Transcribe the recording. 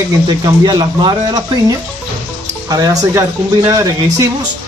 Hay que intercambiar las madres de las piñas para ya secar un vinagre que hicimos.